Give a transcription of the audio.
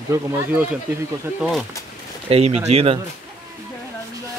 Yo como he sido científico sé todo. Ey, mi Gina.